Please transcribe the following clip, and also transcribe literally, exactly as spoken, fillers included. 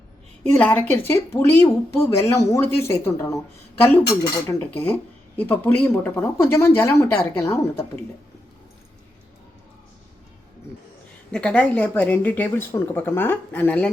இதில் அரைக்கிறச்சு புளி, உப்பு, வெல்லம் மூணுத்தையும் சேர்த்துன்றணும். கல் உப்பு இங்கே போட்டுருக்கேன். இப்போ புளியும் போட்ட போகிறோம். கொஞ்சமாக ஜலம் விட்டு அரைக்கலாம், ஒன்றும் தப்பு இல்லை. இந்த கடாயில் இப்போ ரெண்டு டேபிள் ஸ்பூனுக்கு பக்கமாக நான் நல்லெண்ணெய்.